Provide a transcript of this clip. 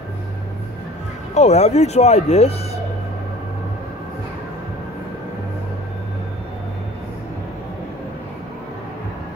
Oh, have you tried this?